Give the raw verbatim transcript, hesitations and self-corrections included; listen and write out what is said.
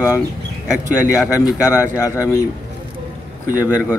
এবং অ্যাকচুয়ালি আসামি কারা, সে আসামি খুঁজে বের করে।